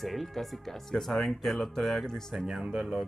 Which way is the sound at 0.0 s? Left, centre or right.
Centre.